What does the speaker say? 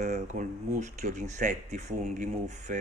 con il muschio, gli insetti, funghi, muffe,